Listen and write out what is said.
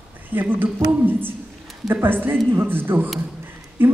Я буду помнить до последнего вздоха.